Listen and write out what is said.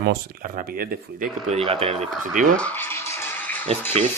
La rapidez de fluidez que puede llegar a tener el dispositivo es que es